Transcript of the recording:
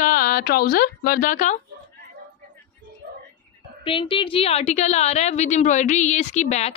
Trouser वर्दा का printed जी article आ रहा है विद एम्ब्रॉयडरी। ये इसकी बैक।